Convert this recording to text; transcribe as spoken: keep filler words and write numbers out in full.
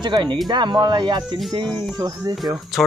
होइन कि दा, मलाई याद थियो नि, त्यही सोच्दै थियो।